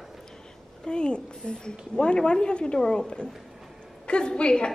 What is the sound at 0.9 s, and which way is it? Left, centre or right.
A woman's voice, left.